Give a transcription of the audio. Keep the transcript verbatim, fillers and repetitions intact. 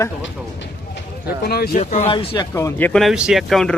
एकोणावीसशे एकावन्न. एकोणावीसशे एक्कावन्न.